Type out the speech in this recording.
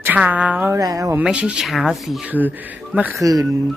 เช้าแล้วไม่ใช่เช้าสิคือเมื่อคืน